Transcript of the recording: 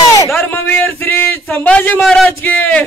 धर्मवीर श्री संभाजी महाराज की.